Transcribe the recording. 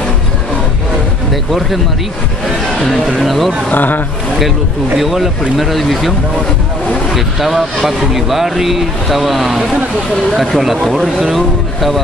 De Jorge Marí, el entrenador, Ajá. Que lo subió a la primera división, que estaba Paco Ulibarri, estaba Cacho Alatorre, creo, estaba